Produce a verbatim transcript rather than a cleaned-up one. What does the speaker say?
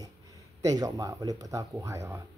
Tej zaum mas ua li pas tas kuv hais os.